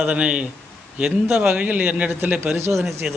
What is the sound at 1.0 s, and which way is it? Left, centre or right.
Speech, centre.